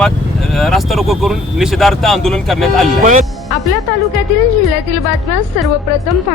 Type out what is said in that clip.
रास्ता रोको करून निषेधार्थ आंदोलन करण्यात आले आहे. आपल्या तालुक्यातील, जिल्ह्यातील बातम्या सर्वप्रथम.